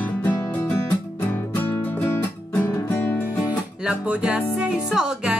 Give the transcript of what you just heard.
La polla se hizo.